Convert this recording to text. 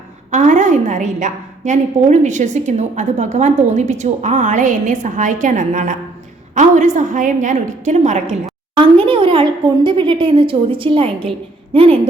ആരാ എന്നറിയില്ല. ഞാൻ ഇപ്പോഴും വിശ്വസിക്കുന്നു അത് ഭഗവാൻ തോന്നിപ്പിച്ചു ആ ആളെ എന്നെ സഹായിക്കാൻ എന്നാണ്. ആ ഒരു സഹായം ഞാൻ ഒരിക്കലും മറക്കില്ല. അങ്ങനെ ഒരാൾ കൊണ്ടുവിടട്ടെ എന്ന് ചോദിച്ചില്ല എങ്കിൽ ഞാൻ.